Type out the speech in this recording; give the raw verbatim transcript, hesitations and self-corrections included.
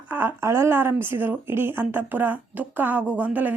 ಅಳಲಾರಂಭಿಸಿದರು. ಇಡೀ ಅಂತಃಪುರ ದುಃಖ ಹಾಗೂ ಗೊಂದಲದಿಂದ.